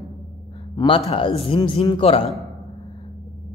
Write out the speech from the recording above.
মাথা ঝিমঝিম করা।